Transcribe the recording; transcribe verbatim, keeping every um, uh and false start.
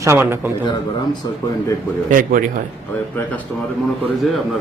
সামান্য কমতে এগারো গ্রাম ছয় পয়েন্ট এক ভরি হয়। এক ভরি হয়। আবার প্রায় কাস্টমার মনে করে যে আপনার।